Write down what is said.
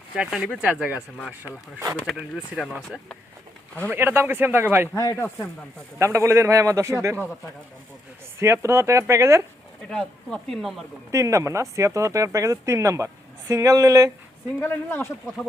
চারটা নিবে চার জায়গা আছে মাশাআল্লাহ, অনেক সুন্দর চারটা নিবে ছিটানো আছে। আচ্ছা, এটার দাম কি সেম থাকে ভাই? হ্যাঁ, এটাও সেম দাম থাকবে। দামটা বলে দেন ভাই আমার দর্শকদের। 76,000 টাকার দাম পড়বে এটা। 76,000 টাকার প্যাকেজের এটা তোমার 3 নম্বর গরু। 3 নাম্বার না? 76,000 টাকার প্যাকেজের 3 নাম্বার। সিঙ্গেল নিলে? সিঙ্গেলে নিলে আমার সাথে কথা।